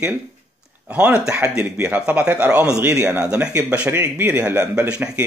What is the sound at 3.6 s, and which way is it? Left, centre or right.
Speech, centre.